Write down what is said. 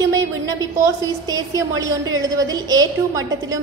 விண்ணப்பிப்போர் Swiss தேசிய மொழி ஒன்று எழுதுவதில் A2 மட்டத்திலும்.